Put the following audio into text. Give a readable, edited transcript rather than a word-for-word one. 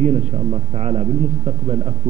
إن شاء الله تعالى بالمستقبل أكو.